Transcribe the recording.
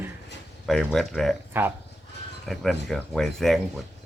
ไปหมดแหละ ครับ ทั้งนั้นก็ห้วยแสงหมด